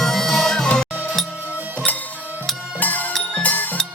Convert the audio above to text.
(no speech)